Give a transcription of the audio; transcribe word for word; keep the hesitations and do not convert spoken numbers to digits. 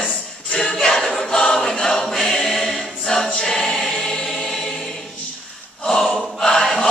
Together we're blowing the winds of change. Hope by